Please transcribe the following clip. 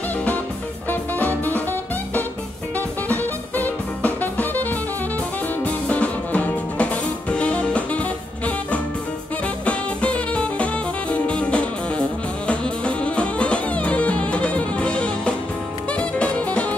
(no speech)